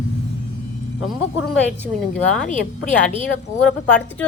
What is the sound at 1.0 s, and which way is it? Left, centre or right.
Speech, centre.